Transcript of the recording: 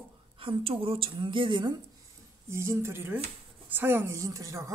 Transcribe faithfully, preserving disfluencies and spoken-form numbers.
한쪽으로 전개되는 이진트리를 사양 이진트리라고.